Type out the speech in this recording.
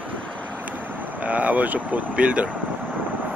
I was a boat builder.